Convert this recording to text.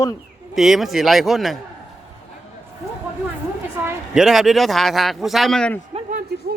คนตีมันสิไล่คนนะ เดี๋ยวนะครับ เดี๋ยวถ่าผู้ชายมากัน มันพร้อมสิพุ่ง